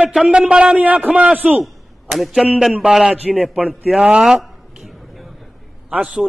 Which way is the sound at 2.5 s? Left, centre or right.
Centre.